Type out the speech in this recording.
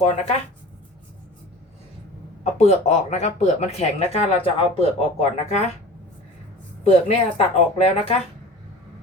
ก่อนนะคะ เอาเปลือกออกนะคะ เปลือกมันแข็งนะคะ เราจะเอาเปลือกออกก่อนนะคะ เปลือกเนี่ยตัดออกแล้วนะคะ